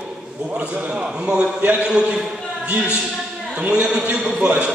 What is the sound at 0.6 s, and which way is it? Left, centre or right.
Speech, right.